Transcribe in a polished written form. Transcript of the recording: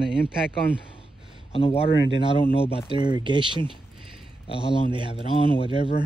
Impact on the water, and then I don't know about their irrigation, how long they have it on, whatever.